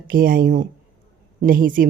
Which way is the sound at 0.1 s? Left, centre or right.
Right.